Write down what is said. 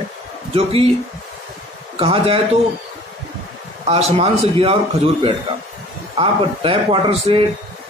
जो कि कहा जाए तो आसमान से गिरा और खजूर पे अटका। आप टैप वाटर से।